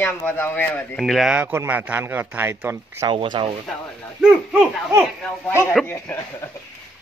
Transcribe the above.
ยามบ่เซาแม่บัดนี้ อันนี้แหละคนมาทานเขาก็ถ่ายตอนเช้าบ่เช้า เซาแล้ว เซาแม่เราไปแล้วเนี่ย